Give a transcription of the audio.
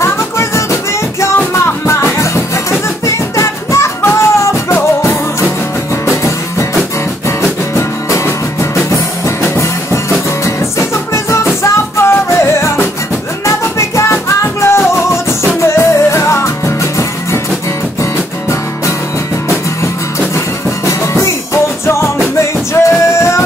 I'm a crazy thing on my mind, a crazy thing that never goes. This is a place of suffering that never become unglued to me. But people don't imagine.